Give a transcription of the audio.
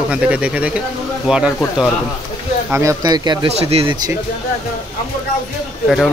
ওখান থেকে দেখে দেখে অর্ডার করতে পারবেন। আমি আপনাকে অ্যাড্রেসটি দিয়ে দিচ্ছি। এটা হলো।